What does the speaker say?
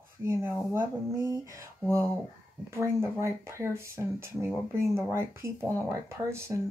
You know, loving me will bring the right person to me, will bring the right people and the right person.